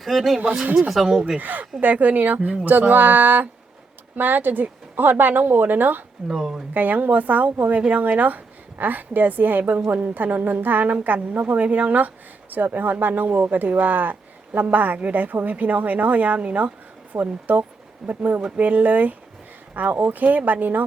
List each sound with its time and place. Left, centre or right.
0.0 s speech: centre
1.4 s speech: right
6.3 s speech: centre
6.7 s speech: right